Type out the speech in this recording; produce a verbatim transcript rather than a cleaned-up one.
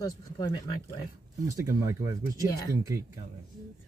Suppose we can put them in the microwave. I'm gonna stick in the microwave because chips Yeah. can keep, can't they?